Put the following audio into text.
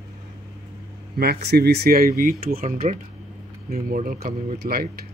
MaxiVCI V200, new model coming with light.